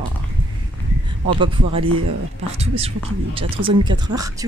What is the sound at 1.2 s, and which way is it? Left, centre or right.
Speech, centre.